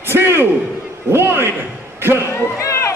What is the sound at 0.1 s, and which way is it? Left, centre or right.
A man's voice, right.